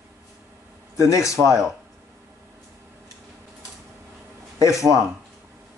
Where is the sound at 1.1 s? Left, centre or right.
Left.